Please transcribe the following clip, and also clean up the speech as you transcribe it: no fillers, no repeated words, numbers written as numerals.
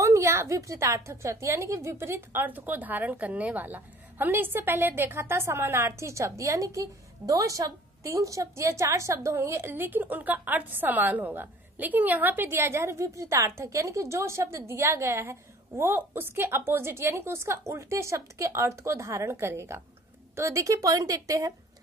या विपरीतार्थक शब्द यानी कि विपरीत अर्थ को धारण करने वाला। हमने इससे पहले देखा था समानार्थी शब्द, यानी कि दो शब्द, तीन शब्द या चार शब्द होंगे लेकिन उनका अर्थ समान होगा। लेकिन यहाँ पे दिया जा रहा है विपरीतार्थक, यानी कि जो शब्द दिया गया है वो उसके अपोजिट यानी कि उसका उल्टे शब्द के अर्थ को धारण करेगा। तो देखिए पॉइंट देखते हैं।